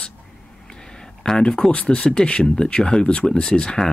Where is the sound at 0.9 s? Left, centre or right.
Centre.